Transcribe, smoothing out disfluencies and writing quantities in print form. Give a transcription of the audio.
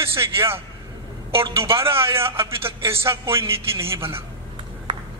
से गया और दोबारा आया, अभी तक ऐसा कोई नीति नहीं बना।